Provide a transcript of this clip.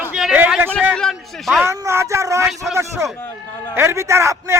এই দেশে 52,000 রয়ের সদস্য, এর ভিতর আপনি।